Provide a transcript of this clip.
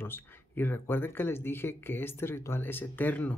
Y recuerden que les dije que este ritual es eterno.